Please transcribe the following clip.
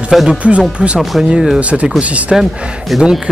Va de plus en plus imprégner cet écosystème et donc.